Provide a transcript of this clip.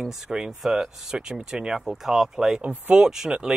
Screen for switching between your Apple CarPlay. Unfortunately,